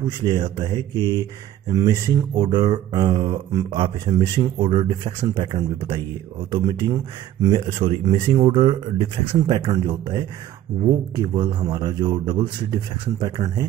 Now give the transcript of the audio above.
पूछ लिया जाता है कि मिसिंग ऑर्डर, आप इसमें missing order diffraction pattern भी बताइए। तो missing order diffraction pattern जो होता है वो केवल हमारा जो double slit diffraction pattern है।